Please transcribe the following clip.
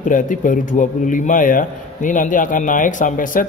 Berarti baru 25 ya. Ini nanti akan naik sampai set.